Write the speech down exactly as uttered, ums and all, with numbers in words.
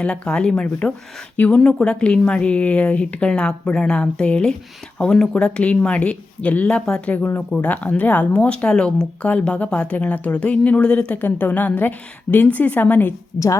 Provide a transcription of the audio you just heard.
ಖಾಲಿ ಮಾಡಿಬಿಟ್ಟು ಇವನ್ನು ಕೂಡ ಕ್ಲೀನ್ ಮಾಡಿ ಹಿಟ್ಟುಗಳನ್ನ ಹಾಕ್ಬಿಡೋಣ ಅಂತ ಹೇಳಿ ಅವನ್ನು ಕೂಡ ಕ್ಲೀನ್ ಮಾಡಿ ಎಲ್ಲ ಪಾತ್ರೆಗಳ್ನು ಕೂಡ, ಅಂದರೆ ಆಲ್ಮೋಸ್ಟ್ ಆಲ್ ಮುಕ್ಕಾಲು ಭಾಗ ಪಾತ್ರೆಗಳನ್ನ ತೊಳೆದು, ಇನ್ನೇನು ಉಳಿದಿರತಕ್ಕಂಥವನ್ನ, ಅಂದರೆ ದಿನಸಿ ಸಾಮಾನು ಹೆಚ್ಚು.